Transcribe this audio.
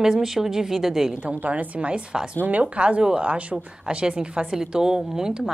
Mesmo estilo de vida dele, então torna-se mais fácil. No meu caso, eu achei assim que facilitou muito mais.